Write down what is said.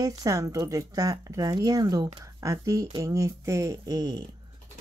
Santo te está radiando a ti en este.